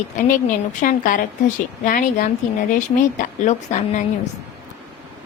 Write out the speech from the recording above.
અનેકને નુકસાનકારક થશે. રાણીગામથી નરેશ મહેતા, લોકસામના ન્યૂઝ.